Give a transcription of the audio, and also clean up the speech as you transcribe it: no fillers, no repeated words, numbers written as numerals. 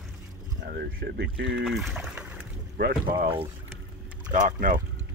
Now there should be two brush piles. Doc, no.